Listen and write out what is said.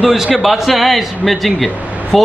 तो इसके बादशाह हैं इस मैचिंग के।